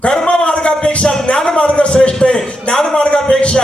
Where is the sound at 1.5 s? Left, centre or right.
Left.